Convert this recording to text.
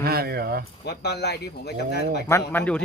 5เลยเหรอ วัดบ้านไร่ที่ผมก็จำได้สมัยก่อน มันอยู่